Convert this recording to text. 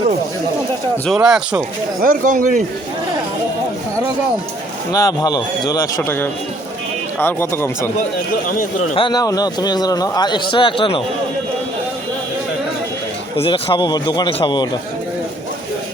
জোড়া 100। কম করি। না ভালো, জোড়া 100 টাকা। আর কত কম চান? আমি এক জোড়া। হ্যাঁ নাও নাও, তুমি এক জোড়া নাও, আর এক্সট্রা একটা নাও, ও যেটা খাবো দোকানে খাবো ওটা।